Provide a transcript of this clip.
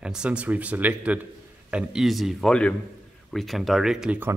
And since we've selected an easy volume, we can directly